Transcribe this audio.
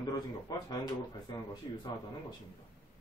만들어진 것과 자연적으로 발생한 것이 유사하다는 것입니다.